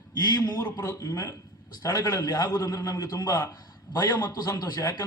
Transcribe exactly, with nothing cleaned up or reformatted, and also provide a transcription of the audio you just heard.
ಈ ಮೂರು ಪ್ರ ಸ್ಥಳಗಳಲ್ಲಿ ಆಗುವುದಂದ್ರೆ ನಮಗೆ ತುಂಬ ಭಯ ಮತ್ತು ಸಂತೋಷ. ಯಾಕಂದ್ರೆ.